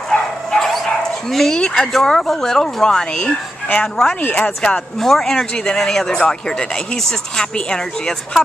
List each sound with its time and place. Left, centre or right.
0.1 s dog: centre
1.6 s speech: centre
1.9 s speech: centre